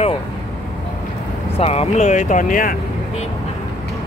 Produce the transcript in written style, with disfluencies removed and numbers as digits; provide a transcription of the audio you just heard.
ว3เลยตอนเนี้ย